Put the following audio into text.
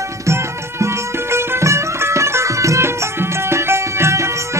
(no speech)